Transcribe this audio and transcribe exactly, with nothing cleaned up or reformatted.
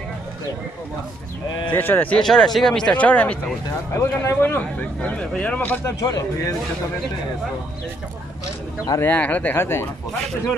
Sigue Chore, sigue Chore, sigue mister Chore, mister Ahí voy, carnal, ahí voy, no. Pero ya no me falta el Chore. Arre, ya, jálate, jálate.